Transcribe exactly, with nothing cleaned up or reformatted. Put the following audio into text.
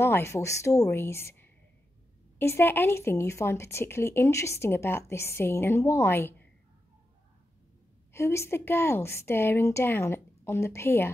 Life or stories. Is there anything you find particularly interesting about this scene and why? Who is the girl staring down on the pier?